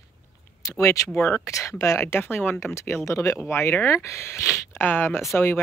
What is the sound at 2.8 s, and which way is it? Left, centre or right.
Speech, left.